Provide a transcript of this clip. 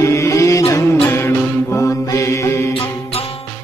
ഞങ്ങളും പോന്നേ.